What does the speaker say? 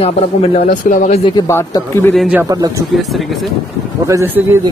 यहाँ पर आपको मिलने वाला है। उसके अलावा गाइस देखिए बाथ टब की भी रेंज यहाँ पर लग चुकी है इस तरीके से। और गाइस जैसे कि